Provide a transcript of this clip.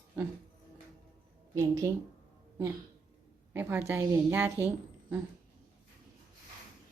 เหวี่ยงทิ้ง เนี่ย ไม่พอใจเหวี่ยงหญ้าทิ้ง